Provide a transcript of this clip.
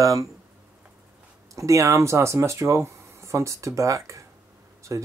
The arms are symmetrical, front to back, so you